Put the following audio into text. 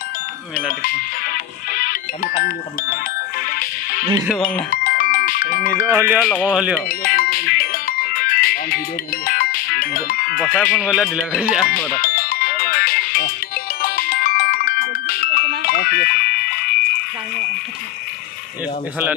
মেলা। নিজৰ হ'লেও লগৰ হ'লেও। বচাই ফোন কৰিলে দিলে দিয়া হ'ব। এইফালে।